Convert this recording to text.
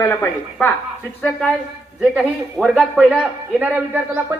पाहिजे. पहा, शिक्षक काय जे काही वर्गात पहिल्या येणाऱ्या विद्यार्थ्याला पण.